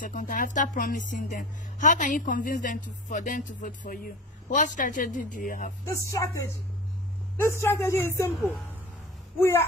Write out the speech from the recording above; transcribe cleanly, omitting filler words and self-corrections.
Second time after promising them, how can you convince them for them to vote for you? What strategy do you have? The strategy is simple. We are